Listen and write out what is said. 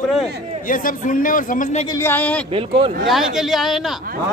ये सब सुनने और समझने के लिए आए हैं, बिल्कुल न्याय के लिए आए हैं ना।